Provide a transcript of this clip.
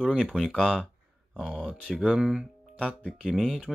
또릉이 보니까 지금 딱 느낌이 좀.